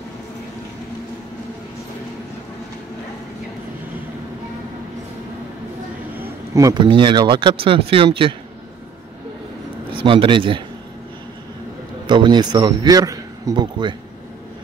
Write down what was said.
Мы поменяли локацию съемки. Смотрите, то вниз, то вверх буквы.